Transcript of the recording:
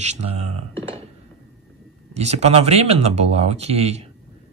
Если бы она временно была, окей.